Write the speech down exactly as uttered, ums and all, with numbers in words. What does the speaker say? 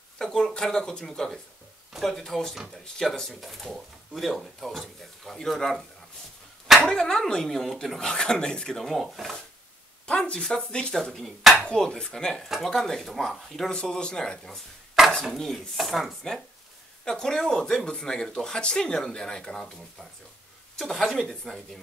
だからこれ体こっち向くわけですよ。こうやって倒してみたり、引き渡してみたり、こう腕をね倒してみたりとか、いろいろあるんだな。これが何の意味を持ってるのか分かんないんですけども、パンチふたつできた時にこうですかね、分かんないけど、まあいろいろ想像しながらやってます。いち、に、さんですね。だからこれを全部つなげるとはちてんになるんではないかなと思ったんですよ。ちょっと初めてつなげてみます。